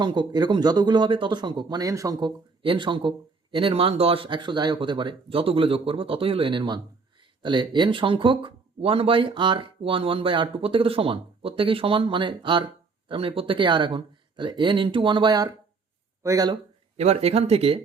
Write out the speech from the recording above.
সংখ্যক, এরকম যতগুলো হবে তত সংখ্যক, মানে এন সংখ্যক, এন সংখ্যক, এনের মান 10, 100 যাই হোক হতে পারে, যতগুলো যোগ করবো ততই হলো এনের মান। তাহলে এন সংখ্যক 1 by R one, 1 by R two, প্রত্যেকে তো সমান, প্রত্যেকেই সমান মানে আর, তার মানে প্রত্যেকেই আর এখন। তাহলে N into 1 by R হয়ে গেল। এবার এখান থেকে।